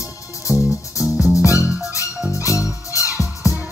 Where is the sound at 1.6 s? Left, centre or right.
Centre.